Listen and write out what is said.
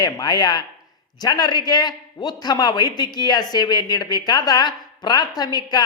ಮಾಯ. ಜನರಿಗೆ ಉತ್ತಮ ವೈದ್ಯಕೀಯ ಸೇವೆ ನೀಡಬೇಕಾದ ಪ್ರಾಥಮಿಕ.